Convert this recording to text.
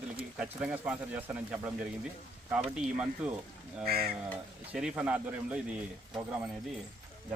ఖచ్చితంగా స్పాన్సర్ చేస్తానని చెప్పడం జరిగింది. కాబట్టి ఈ మంత్ షరీఫ్ అన్న ఆధ్వర్యంలో ఇది ప్రోగ్రామ్ అనేది.